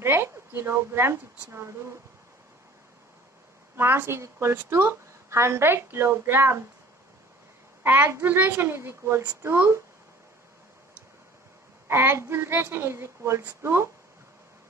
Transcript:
100 kilograms ఇచ్చినాడు. Mass is equals to 100 kilograms. Acceleration is equals to